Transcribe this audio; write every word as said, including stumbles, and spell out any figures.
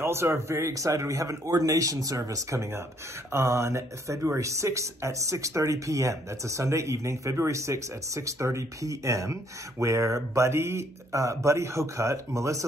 Also are very excited. We have an ordination service coming up on February sixth at six thirty p m That's a Sunday evening, February sixth at six thirty p m, where Buddy, uh, Buddy Hocutt, Melissa